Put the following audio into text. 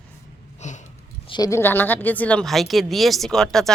সেদিন রানাঘাট গেছিলাম, ভাইকে দিয়ে এসেছি কয়েকটা।